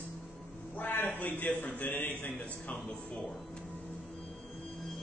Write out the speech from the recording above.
Radically different than anything that's come before.